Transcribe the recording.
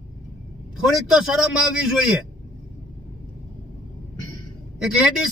થોડીક તો શરમ આવવી જોઈએ. એક લેડીઝ.